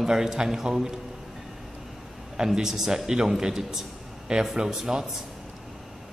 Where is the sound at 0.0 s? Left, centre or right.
Centre.